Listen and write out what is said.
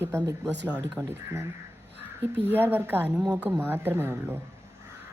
ഇപ്പം ബിഗ് ബോസിൽ ഓടിക്കൊണ്ടിരിക്കുന്നത്. ഈ PR work അനുമോൾക്ക് മാത്രമേ ഉള്ളൂ.